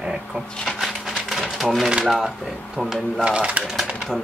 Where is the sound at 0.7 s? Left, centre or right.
Centre.